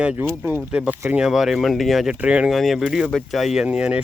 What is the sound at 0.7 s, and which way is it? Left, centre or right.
Speech, right.